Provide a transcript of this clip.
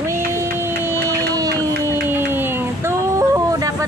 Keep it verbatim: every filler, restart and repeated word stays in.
Wih, tuh dapat.